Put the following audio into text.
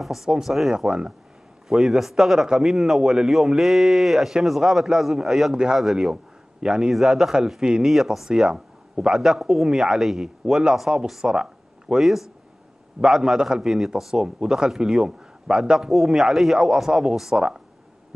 فالصوم صحيح يا أخواننا. وإذا استغرق من أول اليوم ليه الشمس غابت لازم يقضي هذا اليوم. يعني إذا دخل في نية الصيام وبعد ذاك أغمي عليه ولا أصابه الصرع، كويس، بعد ما دخل في نية الصوم ودخل في اليوم بعد ذاك أغمي عليه أو أصابه الصرع.